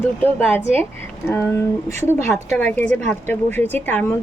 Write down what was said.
2টো বাজে, শুধু ভাতটা বাকি আছে, ভাতটা বসেছি। তার মধ্যে।